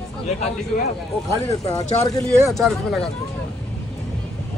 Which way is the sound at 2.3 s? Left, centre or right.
Centre.